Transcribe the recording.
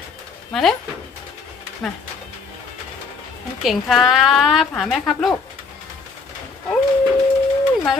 มาเร็ว มา มันเก่งครับ หาแม่ครับลูก โอ้ยมา